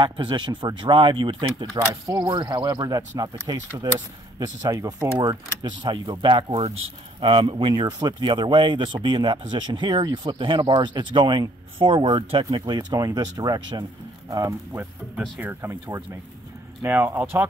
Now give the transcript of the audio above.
Position for drive, you would think that drive forward. However, that's not the case for this. This is how you go forward. This is how you go backwards. When you're flipped the other way, this will be in that position here. You flip the handlebars, it's going forward. Technically, it's going this direction with this here coming towards me. Now, I'll talk